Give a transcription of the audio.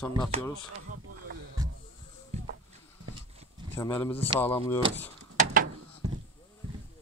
Betonunu atıyoruz. Temelimizi sağlamlıyoruz.